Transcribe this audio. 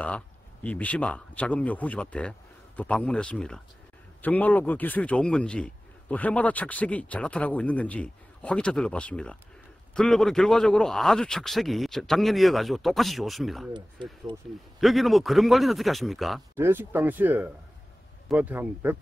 이 미시마 자금묘 후지밭에 또 방문했습니다. 정말로 그 기술이 좋은 건지 또 해마다 착색이 잘 나타나고 있는 건지 확인차 들러봤습니다. 들러보는 결과적으로 아주 착색이 작년에 이어가지고 똑같이 좋습니다. 네, 색 좋습니다. 여기는 뭐 거름 관리는 어떻게 하십니까? 재식 당시에 밭에 한 100.